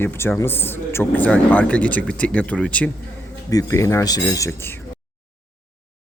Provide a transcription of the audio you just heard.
Yapacağımız çok güzel, harika geçecek bir tekne turu için büyük bir enerji verecek.